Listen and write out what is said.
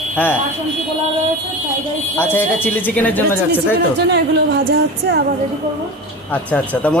হ্যাঁ। বাসন্তী পোলাও রয়েছে, fried rice. আচ্ছা, এটা চিলি চিকেনের জন্য যাচ্ছে, তাই তো? জন্য এগুলো ভাজা হচ্ছে, আবার রেডি করবো। আচ্ছা আচ্ছা, তা।